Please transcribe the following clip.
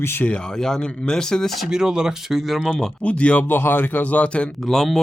Bir şey ya. Yani Mercedesçi biri olarak söylüyorum ama bu Diablo harika. Zaten Lamborghini.